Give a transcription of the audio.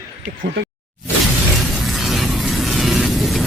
एक फोटो.